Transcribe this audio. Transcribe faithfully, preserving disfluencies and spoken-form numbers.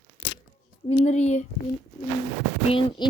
Winner iyi. Win, win. Win.